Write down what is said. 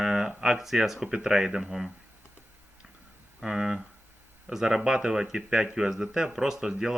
Акція з копітрейдингом. Зарабатывайте 5 USDT, просто сделав.